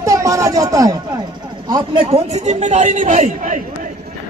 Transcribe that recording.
माना जाता है। आपने कौन सी जिम्मेदारी निभाई?